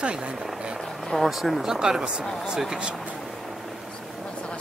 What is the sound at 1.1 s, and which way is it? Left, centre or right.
Speech, centre.